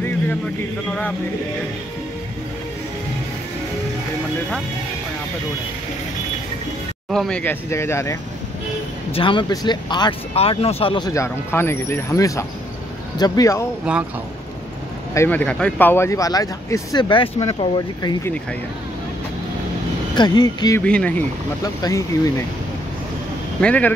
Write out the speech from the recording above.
के अंदर कीर्तन हो रहा है, आप देख लीजिए। ये मंदिर था और यहाँ पर रोड है। तो हम एक ऐसी जगह जा रहे हैं जहाँ मैं पिछले 8-9 सालों से जा रहा हूँ खाने के लिए। हमेशा जब भी आओ वहाँ खाओ। अभी मैं दिखाता हूँ, एक पाव भाजी वाला है जहाँ इससे बेस्ट मैंने पाव भाजी कहीं की नहीं खाई है, कहीं की भी नहीं, मतलब कहीं की भी नहीं। मेरे घर।